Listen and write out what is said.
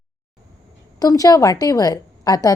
तुमच्या वाटेवर आता.